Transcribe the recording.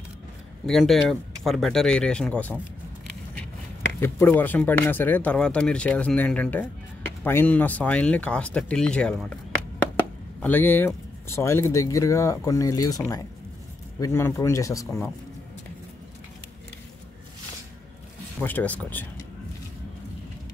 ఎందుకంటే for better aeration కోసం. ఎప్పుడు వర్షం పడినా సరే తర్వాత మీరు చేయాల్సింది ఏంటంటే పైన ఉన్న సాయిల్ని కాస్త టిల్ చేయాలన్నమాట. అలాగే సాయిల్కి దగ్గరగా కొన్ని లీవ్స్ ఉన్నాయి, వీటిని మనం ప్రూన్ చేసేసుకుందాం. ఫస్ట్ వేసుకోవచ్చు.